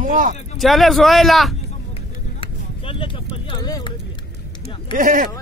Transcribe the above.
चले सोहेला।